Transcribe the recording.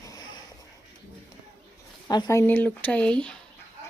আর final লুকটা এই।